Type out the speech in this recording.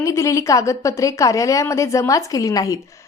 दिलेली कागदपत्रे कार्यालयामध्ये जमाच केली नाहीत.